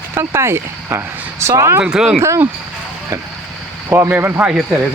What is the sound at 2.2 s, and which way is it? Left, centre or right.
Speech, right.